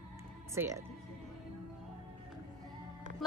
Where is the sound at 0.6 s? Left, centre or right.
Centre.